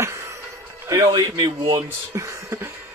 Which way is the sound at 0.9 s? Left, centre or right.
Right.